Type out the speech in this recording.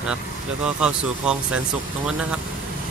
ครับแล้วก็เข้าสู่คลองแสนสุขตรงนั้นนะครับ